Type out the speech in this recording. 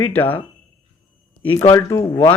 Beta equal to 1।